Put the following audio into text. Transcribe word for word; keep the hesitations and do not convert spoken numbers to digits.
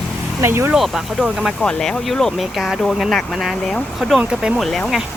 ในยุโรปอ่ะเขาโดนกันมาก่อนแล้ว ยุโรปอเมริกาโดนกันหนักมานานแล้วเขาโดนกันไปหมดแล้วไง